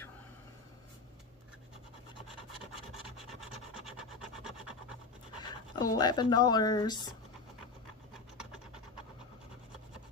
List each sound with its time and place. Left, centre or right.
3.3 s rub: centre
5.4 s speech: centre